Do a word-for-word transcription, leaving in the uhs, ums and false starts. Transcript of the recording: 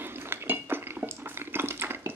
(no speech)